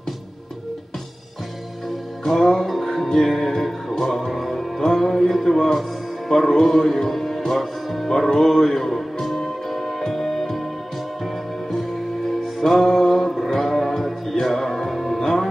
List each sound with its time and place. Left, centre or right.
2.2 s music: left
4.3 s music: centre
4.8 s music: left
5.1 s speech: centre
6.2 s music: centre
7.1 s music: centre
8.1 s music: left
12.6 s music: left